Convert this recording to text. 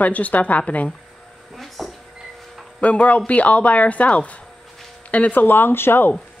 Bunch of stuff happening. What? But we'll be all by ourselves. And it's a long show.